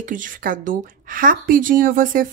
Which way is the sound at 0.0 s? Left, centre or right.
Right.